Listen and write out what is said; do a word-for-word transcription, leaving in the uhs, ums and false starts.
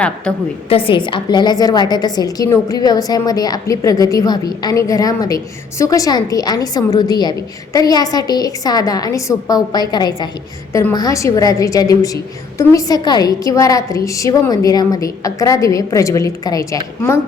प्राप्त होईल. तसेच आपल्याला जर वाटत असेल की नोकरी व्यवसायामध्ये आपली प्रगती व्हावी आणि घरामध्ये सुखशांती आणि समृद्धी यावी, तर यासाठी एक साधा आणि सोपा उपाय करायचा आहे. तर महाशिवरात्रीच्या दिवशी तुम्ही सकाळी किंवा रात्री शिवमंदिरामध्ये अकरा दिवे प्रज्वलित करायचे आहे. मग.